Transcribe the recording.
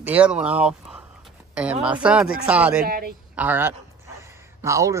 The other one off, and my son's excited. Daddy. All right. My oldest.